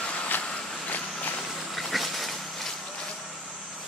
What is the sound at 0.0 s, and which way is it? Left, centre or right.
Vehicle, left.